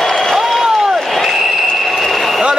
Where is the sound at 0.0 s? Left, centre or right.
Centre.